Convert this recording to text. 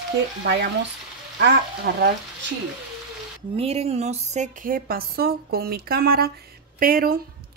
Que vayamos a agarrar chile. Miren, no sé qué pasó con mi cámara, pero